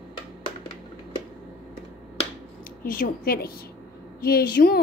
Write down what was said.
Jejum, cadê? Jejum.